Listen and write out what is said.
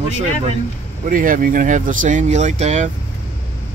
What are you having? What are you having? You gonna have the same you like to have?